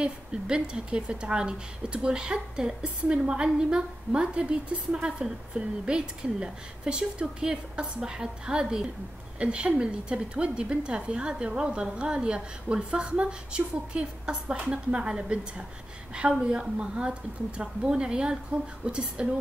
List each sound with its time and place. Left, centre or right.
0.0 s a woman's voice: centre